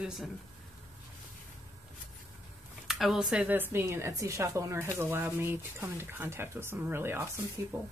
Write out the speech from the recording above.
And I will say this, being an Etsy shop owner has allowed me to come into contact with some really awesome people.